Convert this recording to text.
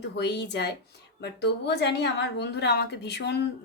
হয়েই যায়। বাট তবুও জানি আমার বন্ধুরা আমাকে ভীষণ।